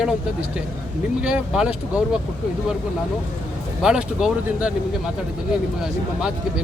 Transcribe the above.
ಹೇಳುವಂಥದ್ದು ಇಷ್ಟೇ, ನಿಮಗೆ ಭಾಳಷ್ಟು ಗೌರವ ಕೊಟ್ಟು ಇದುವರೆಗೂ ನಾನು ಭಾಳಷ್ಟು ಗೌರವದಿಂದ ನಿಮಗೆ ಮಾತಾಡಿದ್ದೀನಿ. ನಿಮ್ಮ ಮಾತಿಗೆ ಬೆಲೆ.